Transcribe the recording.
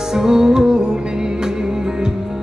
宿命。